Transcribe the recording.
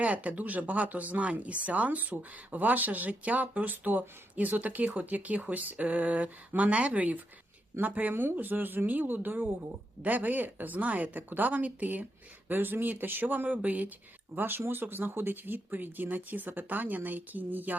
Берете дуже багато знань із сеансу, ваше життя просто із отаких от якихось маневрів напряму зрозумілу дорогу, де ви знаєте, куди вам іти, ви розумієте, що вам робити. Ваш мозок знаходить відповіді на ті запитання, на які ніяк.